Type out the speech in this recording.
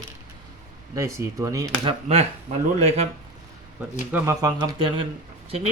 ได้ 4 ตัวนี้นะครับ มาลุ้นเลยครับ ก่อนอื่นก็มาฟังคำเตือนกันสักนิด